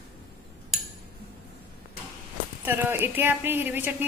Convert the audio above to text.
तर इथे आपली हिरवी चटणी.